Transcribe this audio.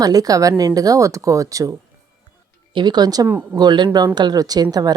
మళ్ళీ కవర్ నిండుగా ఒత్తుకోవచ్చు. ఇవి కొంచెం golden brown colour వచ్చేంత వరకు.